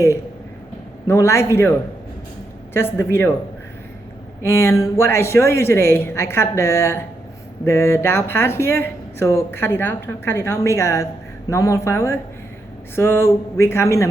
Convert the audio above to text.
No live video, just the video. And what I show you today, I cut the down part here. So cut it out, cut it out, make a normal flower. So we come in a